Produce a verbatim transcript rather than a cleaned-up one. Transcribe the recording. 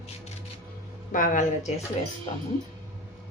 భాగాలుగా చేసి వేస్తాము.